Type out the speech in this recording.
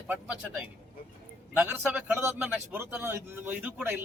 ಪಟ್ಟಣ ಪಂಚಾಯತ್ ಆಗಿ ನಗರಸಭೆ ಕಳೆದಾದ್ಮೇಲೆ ನೆಕ್ಸ್ಟ್ ಬರುತ್ತೆ ಅನ್ನೋ ಇದು ಕೂಡ ಇಲ್ಲ.